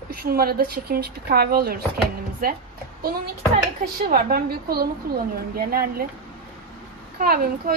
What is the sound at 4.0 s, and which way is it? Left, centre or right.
A woman's voice, right.